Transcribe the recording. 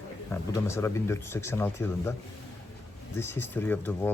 Ha, bu da mesela 1486 yılında This History of the World.